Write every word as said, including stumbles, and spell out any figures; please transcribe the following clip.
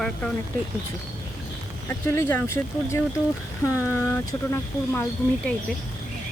পার্কটা অনেকটাই উঁচু। অ্যাকচুয়ালি জামশেদপুর যেহেতু ছোটোনাগপুর মালভূমি টাইপের।